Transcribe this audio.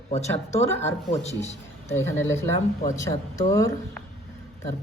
75 আর 25। তো এখানে লিখলাম 75, তারপর।